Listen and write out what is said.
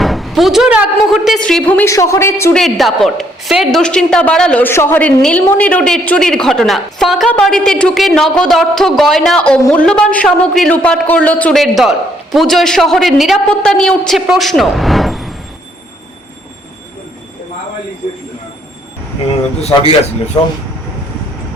পুজোর আগ মুহূর্তে শ্রীভূমি শহরে চুরের দাপট। ফের দুশ্চিন্তা বাড়ালো শহরের নীলমণি রোডের চুরির ঘটনা। ফাঁকা বাড়িতে ঢুকে নগদ অর্থ, গয়না ও মূল্যবান সামগ্রী লুপাট করল চোরের দল। পুজোয় শহরের নিরাপত্তা নিয়ে উঠছে প্রশ্ন। তো সবই আছিল সব।